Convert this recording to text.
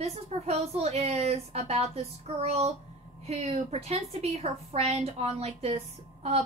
Business Proposal is about this girl who pretends to be her friend on like this